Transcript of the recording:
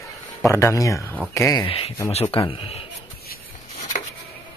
Peredamnya. Oke, kita masukkan.